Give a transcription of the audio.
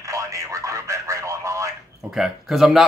Find the recruitment right online. Okay, because I'm not